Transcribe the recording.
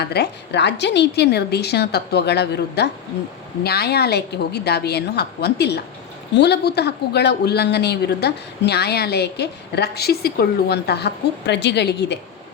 ಆದರೆ ರಾಜ್ಯ ನೀತಿಯ ನಿರ್ದೇಶನ ತತ್ವಗಳ ವಿರುದ್ಧ ನ್ಯಾಯಾಲಯಕ್ಕೆ ಹೋಗಿ ದಾವೆಯನ್ನು ಹಾಕುವಂತಿಲ್ಲ. ಮೂಲಭೂತ ಹಕ್ಕುಗಳ ಉಲ್ಲಂಘನೆಯ ವಿರುದ್ಧ ನ್ಯಾಯಾಲಯಕ್ಕೆ ರಕ್ಷಿಸಿಕೊಳ್ಳುವಂಥ ಹಕ್ಕು ಪ್ರಜೆಗಳಿಗಿದೆ.